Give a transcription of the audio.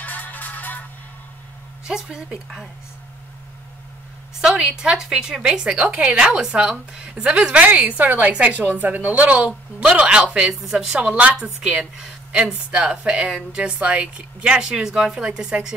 She has really big eyes. Sony Touch featuring Basic. Okay, that was something. And stuff is very sort of like sexual and stuff in the little outfits and stuff, showing lots of skin and stuff. And just like, yeah, she was going for like the sexy.